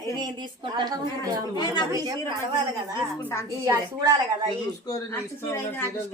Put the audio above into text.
ఇది తీసుకుంటా. నడవాలి కదా, చూడాలి కదా. చూసుకోరు, నీ ఇష్టం ఉన్న చీరలు.